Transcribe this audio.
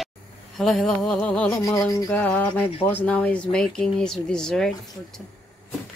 Hello, hello, hello, hello, hello, malangga. My boss now is making his dessert for.